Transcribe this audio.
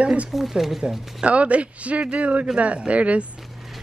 Almost come with them. Oh, they sure do. Look at that. There it is.